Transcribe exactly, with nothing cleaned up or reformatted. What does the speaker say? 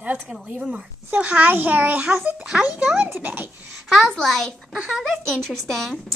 That's gonna leave a mark. So hi, Harry. How's it? How you going today? How's life? Uh-huh, that's interesting.